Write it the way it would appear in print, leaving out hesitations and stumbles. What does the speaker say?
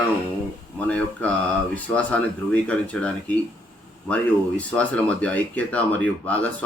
మన యొక్క విశ్వాసాన్ని ధృవీకరించడానికి మరియు విశ్వాసుల మధ్య ఐక్యత మరియు భాగస్వామ్య.